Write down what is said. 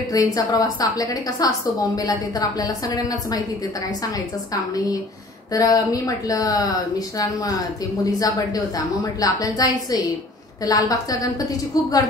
ट्रेनचा प्रवास तर आपल्याकडे कसा असतो बॉम्बेला ते तर आपल्याला सगळ्यांनाच माहिती, ते तर काही सांगायचंच काम नाहीये. तर मी म्हटलं मिश्रां ते मुलीचा बर्थडे होता, मग म्हटलं आपल्याला जायचंय. तर लालबागच्या गणपतीची खूप गर्दी.